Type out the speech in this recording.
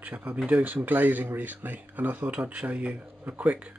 I've been doing some glazing recently and I thought I'd show you a quick